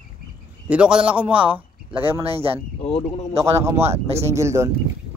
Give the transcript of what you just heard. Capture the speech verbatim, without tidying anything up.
Dito ka na lang kumuha, oh. Lagay mo na yun dyan. Oo, doon ko na Doon ka lang kumuha. May single doon.